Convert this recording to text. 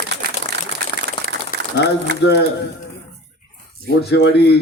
आज सुद्धा गोडसेवाडी.